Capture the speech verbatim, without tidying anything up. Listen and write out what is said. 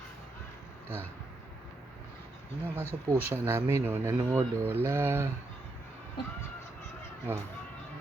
Ta. Ano ka sa pusa namin, oh. Nanood, oh. La. Oh.